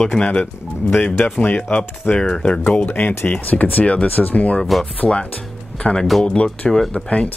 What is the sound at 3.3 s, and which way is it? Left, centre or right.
Speech, left.